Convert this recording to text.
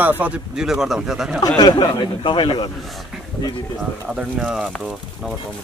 सचिवज्यूले गर्दा हुन्छ त? तपाईँले गर्नु। आदरणीय हाम्रो नगर प्रमुख।